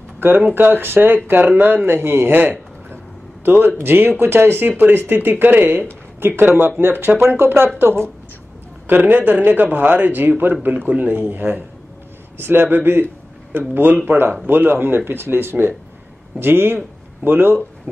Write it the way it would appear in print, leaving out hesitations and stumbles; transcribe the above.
कर्म का क्षय करना नहीं है, तो जीव कुछ ऐसी परिस्थिति करे कि कर्म अपने क्षपण को प्राप्त हो। करने धरने का भार जीव पर बिल्कुल नहीं है। इसलिए अभी भी बोल पड़ा, बोलो हमने पिछले इसमें, जीव बोलो।